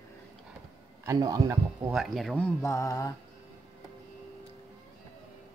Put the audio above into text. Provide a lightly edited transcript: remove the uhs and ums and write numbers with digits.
Ano ang nakukuha ni Rumba?